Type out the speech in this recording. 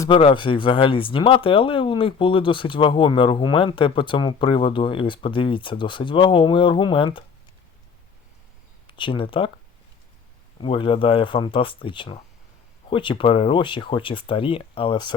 Збирався їх взагалі знімати, але у них були досить вагомі аргументи по цьому приводу. І ось подивіться, досить вагомий аргумент. Чи не так? Виглядає фантастично. Хоч і перерощі, хоч і старі, але все.